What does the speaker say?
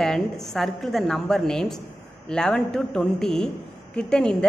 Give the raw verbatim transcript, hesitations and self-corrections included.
And circle the number names eleven to twenty written in the.